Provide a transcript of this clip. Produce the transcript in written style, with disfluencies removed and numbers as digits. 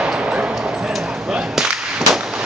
What?